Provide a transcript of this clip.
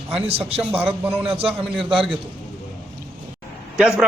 आणि सक्षम भारत बनवण्याचा आम्ही निर्धार घेतो. त्याचप्रमाणे.